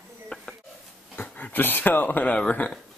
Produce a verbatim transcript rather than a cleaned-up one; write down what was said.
Just shout whenever.